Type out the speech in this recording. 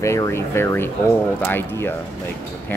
Very, very old idea. Like,